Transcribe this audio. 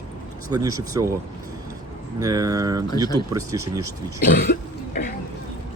Складніше всього. YouTube простіше, ніж Twitch.